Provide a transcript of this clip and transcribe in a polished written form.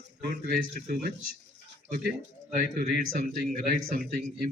Don't waste too much. Okay, try to read something, write something.